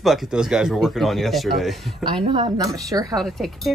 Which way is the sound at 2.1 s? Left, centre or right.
Centre.